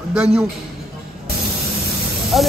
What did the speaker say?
D'agneau. Allez.